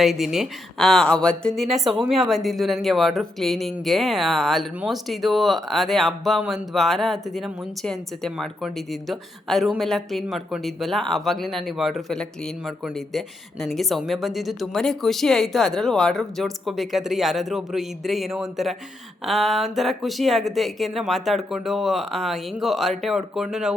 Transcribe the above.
ಇದ್ದೀನಿ. ಅವತ್ತಿನ ದಿನ ಸೌಮ್ಯ ಬಂದಿದ್ಲು ನನಗೆ ವಾರ್ಡ್ರೋಬ್ ಕ್ಲೀನಿಂಗ್ಗೆ. ಆಲ್ಮೋಸ್ಟ್ ಇದು ಅದೇ ಹಬ್ಬ ಒಂದು ವಾರ 10 ದಿನ ಮುಂಚೆ ಅನಿಸುತ್ತೆ ಮಾಡ್ಕೊಂಡಿದ್ದಿದ್ದು. ಆ ರೂಮೆಲ್ಲ ಕ್ಲೀನ್ ಮಾಡ್ಕೊಂಡಿದ್ವಲ್ಲ, ಆವಾಗಲೇ ನಾನು ಈ ವಾರ್ಡ್ರೋಬ್ ಎಲ್ಲ ಕ್ಲೀನ್ ಮಾಡ್ಕೊಂಡಿದ್ದೆ. ನನಗೆ ಸೌಮ್ಯ ಬಂದಿದ್ದು ತುಂಬಾ ಖುಷಿ ಆಯಿತು. ಅದರಲ್ಲೂ ವಾರ್ಡ್ರೋಬ್ ಜೋಡಿಸ್ಕೋಬೇಕಾದ್ರೆ ಯಾರಾದರೂ ಒಬ್ಬರು ಇದ್ದರೆ ಏನೋ ಒಂಥರ ಖುಷಿ ಆಗುತ್ತೆ. ಏಕೆಂದರೆ ಮಾತಾಡಿಕೊಂಡು ಹೆಂಗೋ ಹರಟೆ ಹೊಡ್ಕೊಂಡು ನಾವು.